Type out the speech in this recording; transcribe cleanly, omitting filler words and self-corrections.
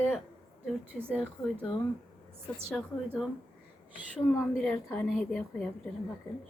400'e koydum. Satışa koydum. Şundan birer tane hediye koyabilirim bakın.